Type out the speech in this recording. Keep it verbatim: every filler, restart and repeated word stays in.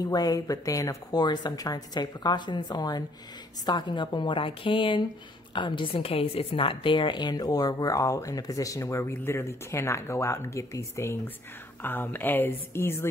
Anyway, but then of course I'm trying to take precautions on stocking up on what I can, um, just in case it's not there and or we're all in a position where we literally cannot go out and get these things um, as easily.